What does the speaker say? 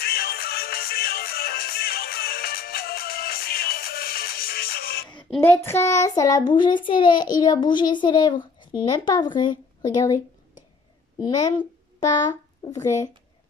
Maîtresse, elle a bougé ses lèvres. Il a bougé ses lèvres. Même pas vrai. Regardez. Même pas vrai.